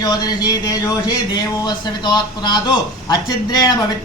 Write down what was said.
జ్యోతిషి తేజోషి దేవో సవితోత్పునాతు అచ్చిద్రేణ.